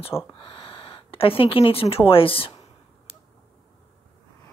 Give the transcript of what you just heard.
I think you need some toys.